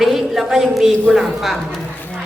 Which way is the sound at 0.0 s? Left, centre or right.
Centre.